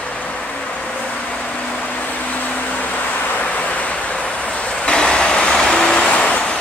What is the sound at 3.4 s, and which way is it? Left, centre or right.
Waves, left.